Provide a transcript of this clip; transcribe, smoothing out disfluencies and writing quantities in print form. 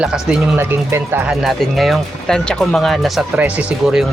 Malakas din yung naging bentahan natin ngayon. Tansya ko mga nasa 13 siguro yung